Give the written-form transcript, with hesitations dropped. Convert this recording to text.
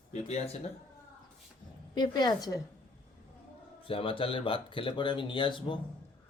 পেঁপে আছে না? পেঁপে আছে। শ্যামা চালের ভাত খেলে পরে আমি নিয়ে আসবো।